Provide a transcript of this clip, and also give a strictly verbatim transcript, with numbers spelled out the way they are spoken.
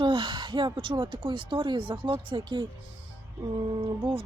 Я почула таку історію за хлопця, який м, був.